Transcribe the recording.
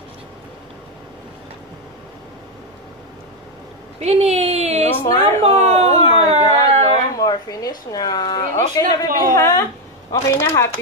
Finish! No more. No more! Oh my God, no more. Finish na. Okay Finish na na, baby, po. Ha? Okay na, happy.